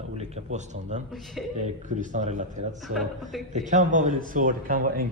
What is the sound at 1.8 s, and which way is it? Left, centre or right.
Speech, right.